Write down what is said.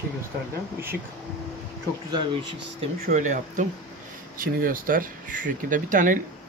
Göstereceğim. Işık. Çok güzel bir ışık sistemi. Şöyle yaptım. İçini göster. Şu şekilde bir tane.